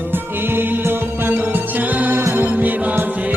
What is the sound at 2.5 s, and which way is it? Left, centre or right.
Music, right.